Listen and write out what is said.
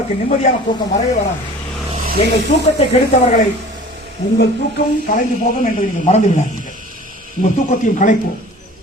நிம்மதியான தூக்கம் வரவே வராது. எங்கள் தூக்கத்தை கெடுத்தவர்களை உங்கள் தூக்கம் கலைந்து போகும் என்பதை நீங்கள் மறந்து விடாதீர்கள். உங்கள் தூக்கத்தையும் கலைப்போம்.